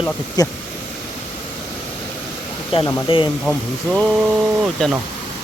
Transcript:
Loj tiag tiag. Lub caij no mas dej nphau nphuv xwb caij no.